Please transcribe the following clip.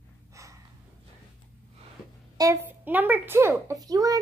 Number 2, if you want